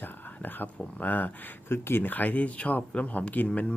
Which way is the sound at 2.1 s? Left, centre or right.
Left.